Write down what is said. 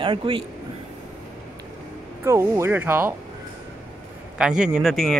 而归，购物热潮。感谢您的订阅。